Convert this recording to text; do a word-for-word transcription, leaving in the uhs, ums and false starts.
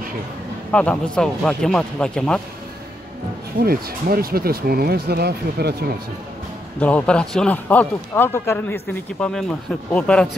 A, da, am văzut, l-a chemat, l-a chemat. Spuneți, Marius Petrescu, mă numesc, de la A F I Operațional sunt. De la operațional, altul, altul care nu este în echipament, mă, operațional.